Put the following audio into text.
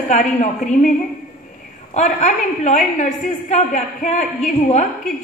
सरकारी नौकरी में है। और अनएम्प्लॉयड नर्सेज का व्याख्या ये हुआ कि।